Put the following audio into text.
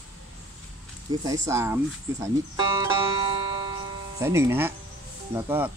คือสาย 3 คือสายนี้ สาย 1นะฮะ แล้วก็